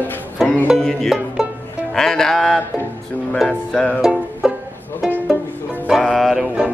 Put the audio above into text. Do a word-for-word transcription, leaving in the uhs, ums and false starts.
For me and you. And I think to myself, what a